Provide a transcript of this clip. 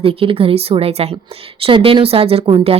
देखील घरी सोडायचा आहे. श्रद्धेनुसार जर कोणत्या